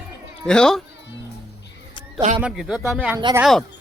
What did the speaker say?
એવું તો આમાં કીધું તમે હંગાત આવો.